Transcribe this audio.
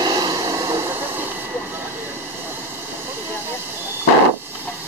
(no speech)